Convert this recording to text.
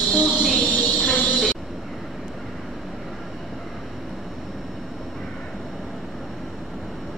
14:26.